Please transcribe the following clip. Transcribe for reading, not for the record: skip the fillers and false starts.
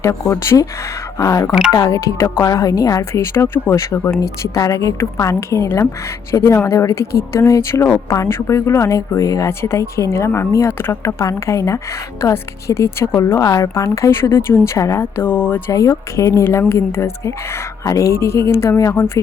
করছি, আর ঘরটা আগে ঠিকঠাক করা হয়নি, আর ফ্রিজটাও একটু পরিষ্কার করে নিচ্ছি। তার আগে একটু পান খেয়ে নিলাম। সেদিন আমাদের বাড়িতে কীর্তন হয়েছিল, পান সুপারিগুলো অনেক রয়ে গেছে, তাই খেয়ে নিলাম। আমি অতটা একটা পান খাই না, তো আজকে খেতে ইচ্ছা করলো। আর পান খাই শুধু চুন ছাড়া, তো যাই হোক খেয়ে নিলাম কিন্তু আজকে। আর এই দিকে কিন্তু আমি এখন।